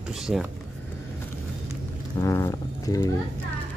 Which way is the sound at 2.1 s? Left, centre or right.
Centre.